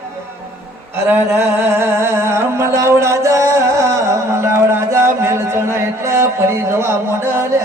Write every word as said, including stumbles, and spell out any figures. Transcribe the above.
અરે અરે મલાવ રાજા, મલાવ રાજા, મેલચણા એટલે ફરી જવા મોડે.